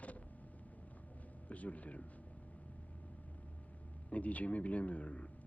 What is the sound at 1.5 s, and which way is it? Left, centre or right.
Speech, left.